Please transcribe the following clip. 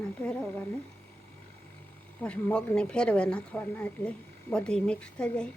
ફેરવવાની, પછી મગને ફેરવે નાખવાના એટલે બધી મિક્સ થઈ જાય.